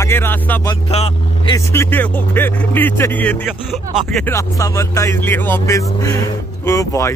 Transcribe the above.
आगे रास्ता बंद था इसलिए वो फिर नीचे गिर दिया। आगे रास्ता बंद था इसलिए वापस। ओ भाई।